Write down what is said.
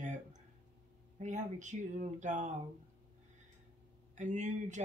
They have a cute little dog. A new